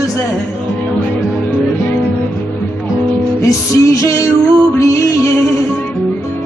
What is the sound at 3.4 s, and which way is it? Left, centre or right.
Music, left.